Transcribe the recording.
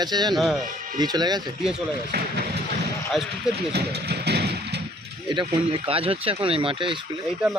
গেছে জানেন? হ্যাঁ। দিয়ে চলে গেছে? দিয়ে চলে গেছে, হাই স্কুলকে দিয়ে চলে গেছে। এটা কোন কাজ হচ্ছে এখন এই মাঠে স্কুলে? এইটা।